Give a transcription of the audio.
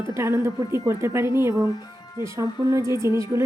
অতটা আনন্দ ফুর্তি করতে পারিনি এবং যে সম্পূর্ণ যে জিনিসগুলো।